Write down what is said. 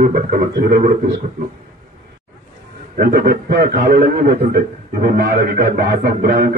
బతుకమ్మ చీరలు కూడా తీసుకుంటున్నాం. ఎంత గొప్ప కాలువలన్నీ పోతుంటాయి. ఇప్పుడు మా ఇక్కడ ఆత్మ.